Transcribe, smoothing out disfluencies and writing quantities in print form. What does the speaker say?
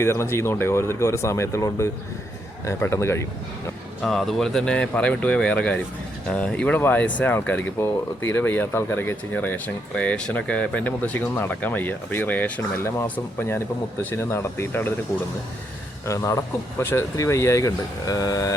വിതരണം ചെയ്യുന്നതുകൊണ്ട് ഓരോരുത്തർക്കും ഓരോ സമയത്തുള്ളതുകൊണ്ട് പെട്ടെന്ന് കഴിയും. അതുപോലെ തന്നെ പറയാൻ വിട്ടുപോയ വേറെ കാര്യം, ഇവിടെ വയസ്സായ ആൾക്കാർക്ക് ഇപ്പോൾ തീരെ വയ്യാത്ത ആൾക്കാരൊക്കെ വെച്ച് കഴിഞ്ഞാൽ റേഷനൊക്കെ ഇപ്പോൾ എന്റെ മുത്തശ്ശിക്കൊന്നും നടക്കാൻ വയ്യ. അപ്പോൾ ഈ റേഷനും എല്ലാ മാസവും ഇപ്പോൾ ഞാനിപ്പോൾ മുത്തശ്ശിനെ നടത്തിയിട്ടാണ് ഇതിന് കൂടുന്നത്. നടക്കും, പക്ഷേ ഇത്തിരി വയ്യായികയുണ്ട്.